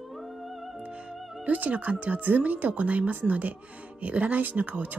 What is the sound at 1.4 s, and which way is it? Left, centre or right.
Speech, right.